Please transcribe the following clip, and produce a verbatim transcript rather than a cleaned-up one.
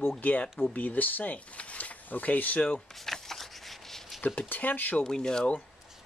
We'll get will be the same. Okay, so the potential we know.